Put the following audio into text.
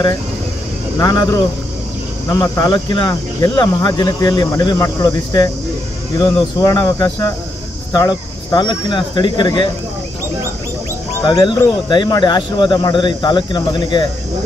ನಾನಾದರೂ ನಮ್ಮ ತಾಲೂಕಿನ ಎಲ್ಲ ಮಹಾಜನತೆಯಲ್ಲಿ ಮನವಿ ಮಾಡ್ಕೊಳ್ಳೋದಿಷ್ಟೇ, ಇದೊಂದು ಸುವರ್ಣಾವಕಾಶ ತಾಲೂಕಿನ ಸ್ಥಳೀಕರಿಗೆ. ತಾವೆಲ್ಲರೂ ದಯಮಾಡಿ ಆಶೀರ್ವಾದ ಮಾಡಿದ್ರೆ ಈ ತಾಲೂಕಿನ ಮಗನಿಗೆ.